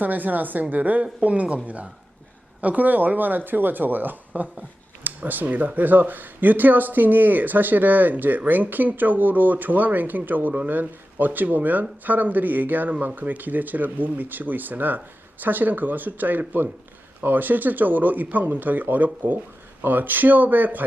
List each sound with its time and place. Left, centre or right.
0.0 s speech: right